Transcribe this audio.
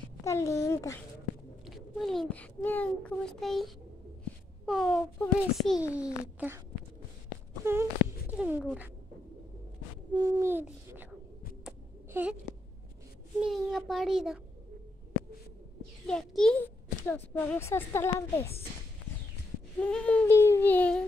Está linda. Muy linda. Miren cómo está ahí. Oh, pobrecita. Qué lindura. Mírenlo. Miren, ha parido. Y aquí los vamos hasta la vez. Muy bien.